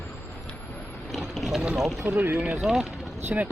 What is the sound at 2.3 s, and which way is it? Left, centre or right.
Speech, right.